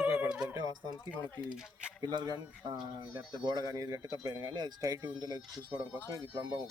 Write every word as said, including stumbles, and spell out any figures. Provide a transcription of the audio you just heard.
ఉపయోగపడుతుంది అంటే వాస్తవానికి మనకి పిల్లర్ కానీ లేకపోతే గోడ కానీ ఏది కట్టేటప్పుడైనా కానీ అది స్ట్రైట్ ఉందో లేదో చూసుకోవడం కోసం ఇది ప్లంబం.